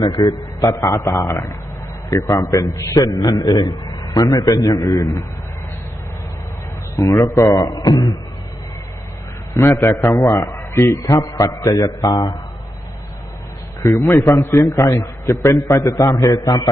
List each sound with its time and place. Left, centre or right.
0.0 s a man's voice: left
0.7 s a man's voice: left
6.9 s a man's voice: left
7.3 s a man's voice: left
7.5 s a man's voice: left
9.6 s a man's voice: left
13.8 s a man's voice: left
15.5 s a man's voice: left